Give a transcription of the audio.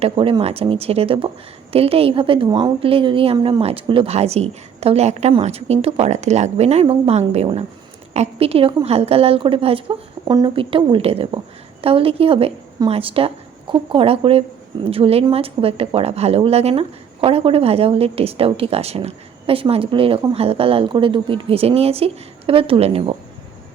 করে মাছ আমি ছেড়ে দেবো। তেলটা এইভাবে ধোঁয়া উঠলে যদি আমরা মাছগুলো ভাজি তাহলে একটা মাছও কিন্তু কড়াতে লাগবে না এবং ভাঙবেও না। এক পিঠ এরকম হালকা লাল করে ভাজবো, অন্য পিঠটা উল্টে দেবো। তাহলে কি হবে, মাছটা খুব কড়া করে, ঝোলের মাছ খুব একটা কড়া ভালোও লাগে না, কড়া করে ভাজা হলে টেস্টটাও ঠিক আসে না। বেশ মাছগুলো এরকম হালকা লাল করে দু পিঠ ভেজে নিয়েছি, এবার তুলে নেব।